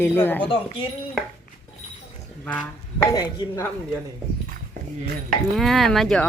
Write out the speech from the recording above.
เรื่อย บ่ต้องกิน บ้า ไปแห่กินน้ำเดียวนี่ ๆ เนี่ยมาหยอก